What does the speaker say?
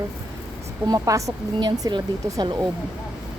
Pumapasok din yan sila dito sa loob.